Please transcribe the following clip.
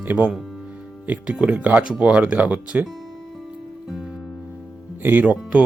এবং একটি করে গাছ উপহার দেওয়া হচ্ছে। এই রক্ত